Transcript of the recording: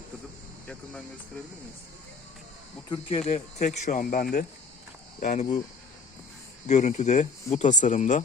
Yaptırdım. Yakından gösterebilir miyiz? Bu Türkiye'de tek şu an bende. Yani bu görüntüde, bu tasarımda.